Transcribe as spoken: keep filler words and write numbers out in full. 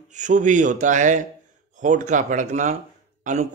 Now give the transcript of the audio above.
शुभ ही होता है। होठ का फड़कना अनुकूल।